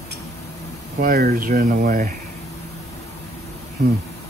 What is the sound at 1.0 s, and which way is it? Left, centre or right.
Speech, right.